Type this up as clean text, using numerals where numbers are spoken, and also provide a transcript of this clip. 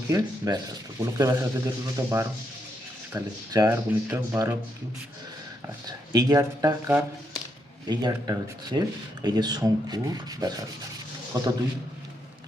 ব্যাসার্ধ, গোলকের ব্যাসার্ধ দৈর্ঘ্য কত? 12। তাহলে 4 গুণিতক 12 কিউব। আচ্ছা, এই আরটা কার? এই আরটা হচ্ছে এই যে শঙ্কুর ব্যাসার্ধ, কত? 2।